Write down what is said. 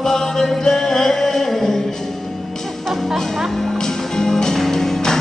Fine day.